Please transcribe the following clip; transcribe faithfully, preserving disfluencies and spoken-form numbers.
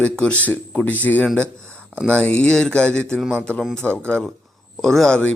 കുറിച്ച് കുടിശ്ശികയുണ്ട്. എന്നാൽ ഈ ഒരു കാര്യത്തിൽ മാത്രം സർക്കാർ ഒരു അറിയിപ്പ്.